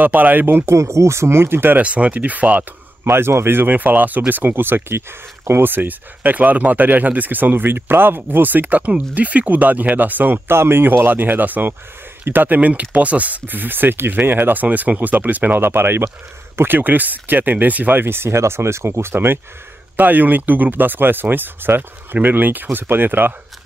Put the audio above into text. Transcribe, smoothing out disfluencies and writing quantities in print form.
Paraíba, um concurso muito interessante, de fato. Mais uma vez eu venho falar sobre esse concurso aqui com vocês. É claro, materiais na descrição do vídeo para você que está com dificuldade em redação, tá meio enrolado em redação e tá temendo que possa ser que venha a redação nesse concurso da Polícia Penal da Paraíba, porque eu creio que é tendência e vai vir sim redação nesse concurso também. Tá aí o link do grupo das correções, certo? Primeiro link, você pode entrar.